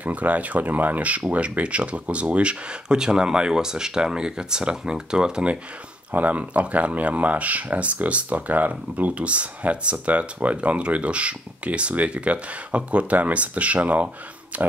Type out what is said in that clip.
Rá egy hagyományos USB csatlakozó is, hogyha nem iOS-es termékeket szeretnénk tölteni, hanem akármilyen más eszközt, akár Bluetooth headsetet, vagy androidos készülékeket, akkor természetesen a